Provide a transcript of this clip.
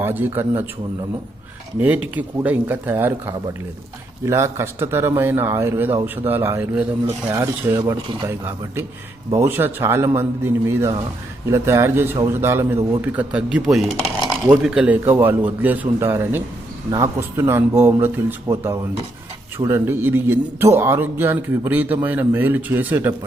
వాజీకరణ చూర్ణము నేటికి కూడా ఇంకా తయారు కాబడలేదు. ఇలా కష్టతరమైన ఆయుర్వేద ఔషధాలు ఆయుర్వేదంలో తయారు చేయబడుతుంటాయి కాబట్టి బహుశా చాలామంది దీని మీద ఇలా తయారు చేసే ఔషధాల మీద ఓపిక తగ్గిపోయి ఓపిక లేక వాళ్ళు వదిలేసి ఉంటారని నాకు వస్తున్న అనుభవంలో తెలిసిపోతూ ఉంది. చూడండి, ఇది ఎంతో ఆరోగ్యానికి విపరీతమైన మేలు చేసేటప్పుడు.